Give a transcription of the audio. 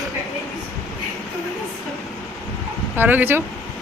আরো কিছু?